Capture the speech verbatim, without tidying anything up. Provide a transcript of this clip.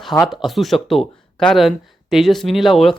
हात असू शकतो, कारण तेजस्विनीला ओळख.